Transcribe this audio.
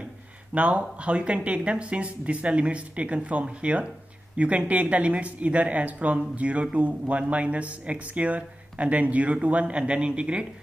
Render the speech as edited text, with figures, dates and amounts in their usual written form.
Now how you can take them, since these are limits taken from here, you can take the limits either as from 0 to 1 minus x square and then 0 to 1 and then integrate.